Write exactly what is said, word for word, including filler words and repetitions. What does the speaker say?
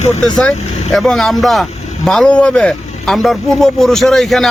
করতে চাই এবং আমরা ভালোভাবে আমরা পূর্বপুরুষেরা এখানে।